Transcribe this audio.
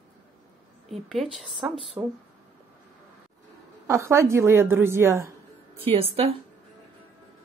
И печь самсу. Охладила я, друзья, тесто.